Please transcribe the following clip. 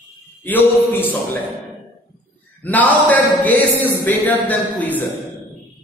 Your piece of land. Now that guess is better than quizzer.